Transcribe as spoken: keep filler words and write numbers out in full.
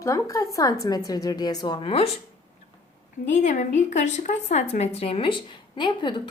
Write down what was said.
Toplamı kaç santimetredir diye sormuş. Didem'in bir karışı kaç santimetreymiş? Ne yapıyorduk?